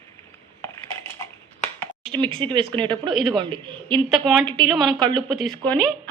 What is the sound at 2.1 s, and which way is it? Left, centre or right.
Speech, right.